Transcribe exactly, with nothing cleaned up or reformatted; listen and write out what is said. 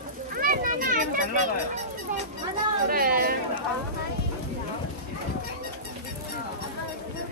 엄마, 나는 그래.